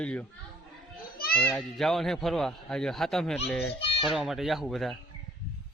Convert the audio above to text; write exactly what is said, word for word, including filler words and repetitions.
લ્યો. હવે આજે જવાનું છે ફરવા. આજે હાતમ છે એટલે ફરવા માટે જાહું બધા.